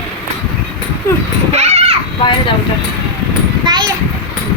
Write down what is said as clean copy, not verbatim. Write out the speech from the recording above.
বাইরে যাও। বাইরে।